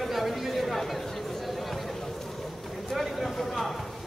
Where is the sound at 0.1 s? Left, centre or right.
Centre.